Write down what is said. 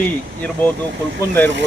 ಇರ್ಬೋದು, ಕುಲ್ಕುಂದ ಇರ್ಬೋದು.